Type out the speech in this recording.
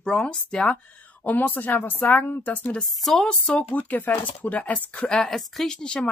Bronzed, ja. Und muss euch einfach sagen, dass mir das so, so gut gefällt, das Puder. Es kriecht nicht in